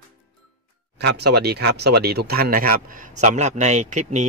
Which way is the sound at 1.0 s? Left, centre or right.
Right.